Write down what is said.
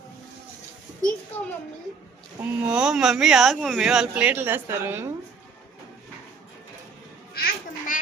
తీసుకో మమ్మీ. అమ్మో మమ్మీ, ఆగు మమ్మీ, వాళ్ళు ప్లేట్లు తెస్తారు. ఆగమ్మా.